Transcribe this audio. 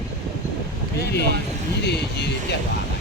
မီးတွေရေတွေပြတ်သွား။